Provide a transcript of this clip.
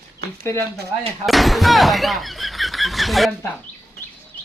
ইফতারি আনতাম। আরে ইফতারি আনতাম।